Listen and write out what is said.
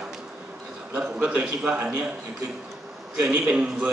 นะครับแล้วผมก็เคยคิดว่าอันเนี้ยคืออันนี้เป็นเวอร์